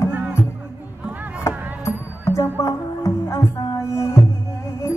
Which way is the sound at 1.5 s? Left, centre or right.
Right.